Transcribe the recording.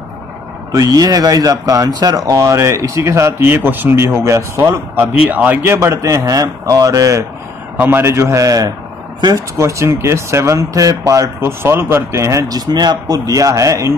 तो ये है गाइज आपका आंसर, और इसी के साथ ये क्वेश्चन भी हो गया सॉल्व। अभी आगे बढ़ते हैं और हमारे जो है फिफ्थ क्वेश्चन के सेवन्थ पार्ट को सॉल्व करते हैं, जिसमें आपको दिया है।